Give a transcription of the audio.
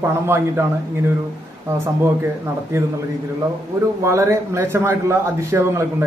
പണം വാങ്ങിയിട്ടാണ് ഇങ്ങനെയൊരു സംഭവമൊക്കെ നടത്തിയതെന്നുള്ള രീതിയിലുള്ള ഒരു വളരെ മ്ലേച്ഛമായിട്ടുള്ള അധിക്ഷേപങ്ങളൊക്കെ ഉണ്ടായി.